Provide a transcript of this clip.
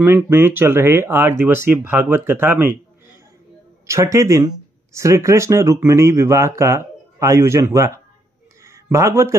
में चल रहे 8 दिवसीय भागवत कथा में छठे दिन श्री कृष्ण रुक्मिणी विवाह का आयोजन हुआ। भागवत।